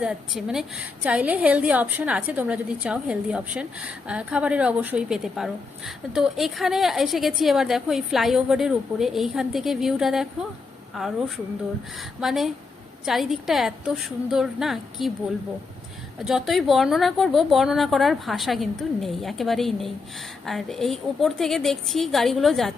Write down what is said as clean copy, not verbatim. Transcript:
যাচ্ছে। মানে চাইলে হেলদি অপশন আছে, তোমরা যদি চাও হেলদি অপশন খাবারের অবশ্যই পেতে পারো। তো এখানে এসে গেছি, এবার দেখো এই ফ্লাইওভারের উপরে, এইখান থেকে ভিউটা দেখো আরও সুন্দর, মানে চারিদিকটা এত সুন্দর না কি বলবো, যতই বর্ণনা করব বর্ণনা করার ভাষা কিন্তু নেই, একেবারেই নেই। আর এই উপর থেকে দেখছি গাড়িগুলো যাচ্ছে।